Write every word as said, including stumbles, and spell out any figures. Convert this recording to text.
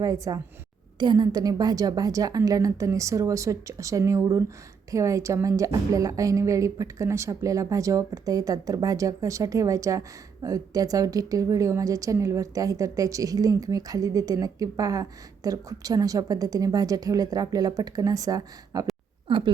ठेवायचा. त्यानंतर भाज्या भाज्या आणल्यानंतर सर्व स्वच्छ अशा निवडून ठेवायच्या, म्हणजे आपल्याला ऐनवेळी पटकन अशा आपल्याला भाज्या वापरता येतात. तर भाज्या कशा ठेवायच्या त्याचा डिटेल व्हिडिओ माझ्या चॅनलवरती आहे, तर त्याचीही लिंक मी खाली देते, नक्की पहा. तर खूप छान अशा पद्धतीने भाज्या ठेवल्या तर आपल्याला पटकन असा आपला.